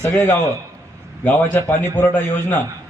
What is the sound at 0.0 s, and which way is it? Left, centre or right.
Speech, left.